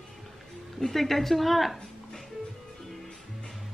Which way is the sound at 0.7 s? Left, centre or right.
Centre.